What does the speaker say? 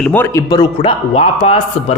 ಫಿಲ್ಮೋರ್ ಇಬ್ಬರು ಕೂಡ ವಾಪಸ್.